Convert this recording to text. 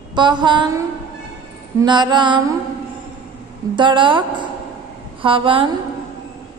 पहन, नरम, धड़क, हवन।